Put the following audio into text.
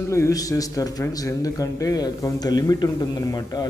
Use చేస్తారు friends, ఎందుకంటే కొంత లిమిట్ ఉంటుందన్నమాట. ఆ